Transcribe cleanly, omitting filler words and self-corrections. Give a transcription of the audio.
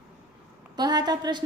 पहा आता प्रश्न.